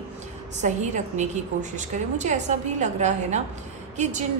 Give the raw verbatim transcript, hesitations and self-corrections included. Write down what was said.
सही रखने की कोशिश करें। मुझे ऐसा भी लग रहा है ना कि जिन